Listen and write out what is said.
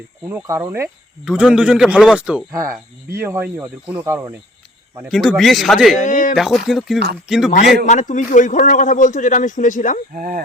কোনো কারণে দুজন দুজনকে ভালোবাসতো। হ্যাঁ, বিয়ে হয়নি ওদের কোনো কারণে, মানে পরিবার কিন্তু বিয়ে থেকে সাজে। নেয়নি। দেখো, কিন্তু কিন্তু কিন্তু বিয়ে মানে তুমি কি ওই ঘটনার কথা বলছো যেটা আমি শুনেছিলাম? হ্যাঁ।